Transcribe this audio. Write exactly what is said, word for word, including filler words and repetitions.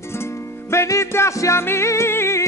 Venite hacia mí.